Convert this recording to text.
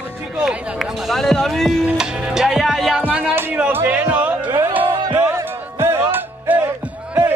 Chicos, dale David. Ya, ya, ya, mano arriba, ¿o qué? No.